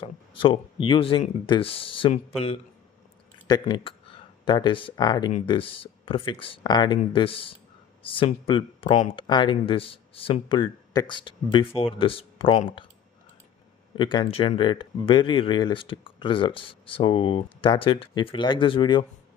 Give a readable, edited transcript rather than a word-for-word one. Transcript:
So using this simple technique, that is adding this prefix, adding this simple prompt, adding this simple text before this prompt, you can generate very realistic results. So that's it. If you like this video,